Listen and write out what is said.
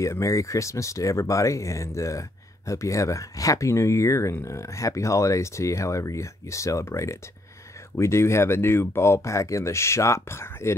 Merry Christmas to everybody, and hope you have a happy new year and happy holidays to you, however you celebrate it. We do have a new ball pack in the shop. It